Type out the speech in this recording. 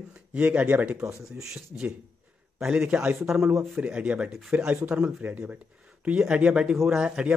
ये एक adiabatic process है। ये पहले देखिए आइसोथर्मल हुआ, फिर एडियाबैटिक, फिर आइसोथर्मल, फिर एडियाबैटिक। तो ये एडियाबैटिक हो रहा है।